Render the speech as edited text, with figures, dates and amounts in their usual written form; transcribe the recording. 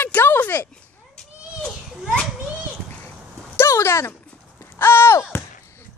Let go of it! Let me! Throw it at him! Oh!